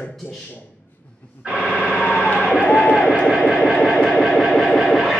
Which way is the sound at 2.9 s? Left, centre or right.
Centre.